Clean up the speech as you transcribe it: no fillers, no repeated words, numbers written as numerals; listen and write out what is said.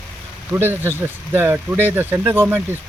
Today the central government is